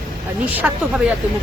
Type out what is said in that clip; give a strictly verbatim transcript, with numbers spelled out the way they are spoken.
নিঃস্বার্থভাবে যাতে।